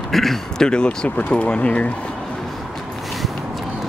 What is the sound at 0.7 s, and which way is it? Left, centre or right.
Speech, centre.